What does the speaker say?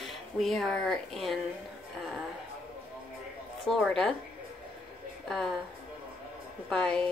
We are in Florida by